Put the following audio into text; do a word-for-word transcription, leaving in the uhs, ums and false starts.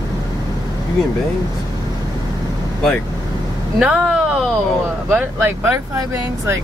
You getting bangs? Like, No, oh. But like butterfly bangs, like.